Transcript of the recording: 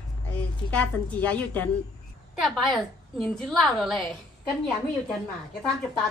哎，自家登记也有证。这把要年纪老了嘞。跟你也没有证嘛，给他就打。